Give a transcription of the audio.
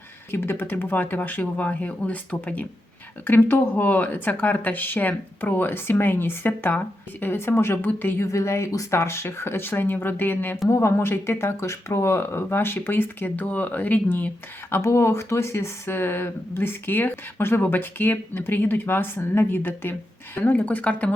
Який буде потребувати вашої уваги у листопаді. Крім того, ця карта ще про сімейні свята. Це може бути ювілей у старших членів родини. Мова може йти також про ваші поїздки до рідні, або хтось із близьких, можливо, батьки приїдуть вас навідати. Ну, для якоїсь карти.